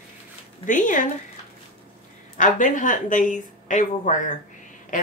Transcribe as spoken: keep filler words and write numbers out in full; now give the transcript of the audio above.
Then, I've been hunting these everywhere, and